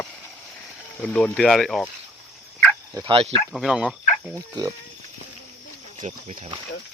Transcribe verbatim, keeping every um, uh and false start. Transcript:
โดนโดนเทือเลยออก แต่ท้ายคลิปเนาะพี่น้องเนาะโอ้ยเกือบ เกือบไม่ทัน